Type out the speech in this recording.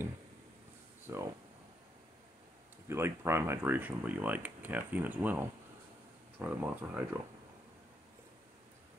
So, if you like Prime Hydration, but you like caffeine as well, try the Monster Hydro.